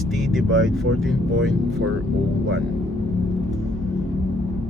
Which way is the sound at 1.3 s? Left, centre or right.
Right.